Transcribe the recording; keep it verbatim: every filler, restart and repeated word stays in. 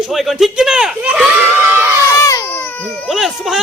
সবাই কোন ঠিক কিনা? বলে।